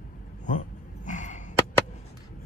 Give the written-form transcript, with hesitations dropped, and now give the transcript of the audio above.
What?